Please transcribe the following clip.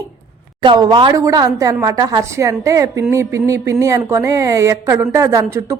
ఇంకా వాడు కూడా అంతే అనమాట. హర్షి అంటే పిన్ని పిన్ని పిన్ని అనుకొని ఎక్కడుంటే దాని చుట్టూ.